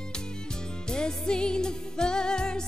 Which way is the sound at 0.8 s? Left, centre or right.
Centre.